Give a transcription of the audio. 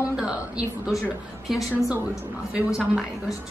的衣服都是偏深色为主嘛，所以我想买一个。